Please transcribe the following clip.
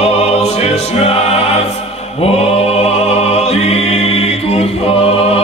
Ćeš nas vodi kud.